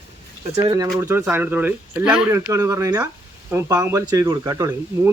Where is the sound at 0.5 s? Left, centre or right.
Centre.